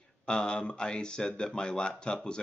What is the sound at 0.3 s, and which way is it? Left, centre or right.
Speech, centre.